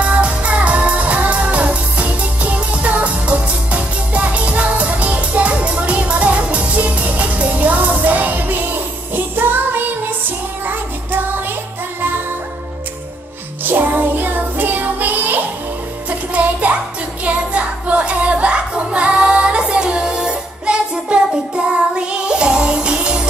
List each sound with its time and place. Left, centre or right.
0.0 s music: right
13.7 s music: right; by 23.2 s centre